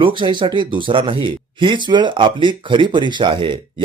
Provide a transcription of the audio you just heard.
लोकशाहीसाठी दुसरा नाही. हीच वेळ आपली खरी परीक्षा आहे.